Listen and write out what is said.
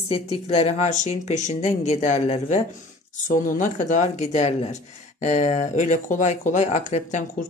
Hissettikleri her şeyin peşinden giderler ve sonuna kadar giderler. Öyle kolay kolay akrepten.